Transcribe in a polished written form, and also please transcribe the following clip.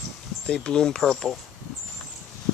They bloom purple.